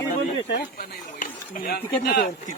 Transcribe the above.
तिखट नसेल.